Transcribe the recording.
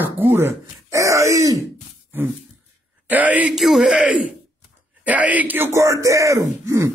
Cura. É aí. É aí que o rei, é aí que o cordeiro.